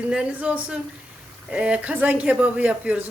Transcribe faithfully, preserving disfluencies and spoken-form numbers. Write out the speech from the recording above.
Günleriniz olsun. Ee, kazan kebabı yapıyoruz.